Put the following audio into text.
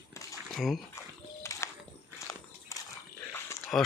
হুম।